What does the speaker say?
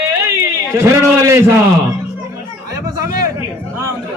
శరణు మల్లేశ.